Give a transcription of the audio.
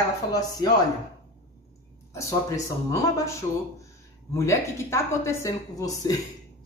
Ela falou assim, olha, a sua pressão não abaixou. Mulher, o que que tá acontecendo com você?